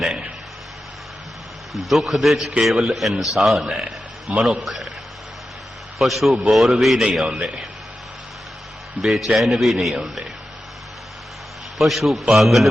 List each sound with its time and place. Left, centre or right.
1.7 s a man's voice: centre
3.7 s a sound: centre
4.6 s a man's voice: centre
6.0 s a man's voice: centre
9.0 s a man's voice: centre
11.8 s a man's voice: centre